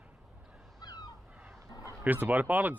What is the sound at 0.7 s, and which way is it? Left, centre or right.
Crow, left.